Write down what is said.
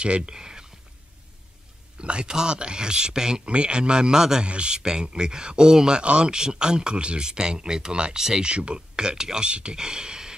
Said, "My father has spanked me, and my mother has spanked me. All my aunts and uncles have spanked me for my insatiable curiosity.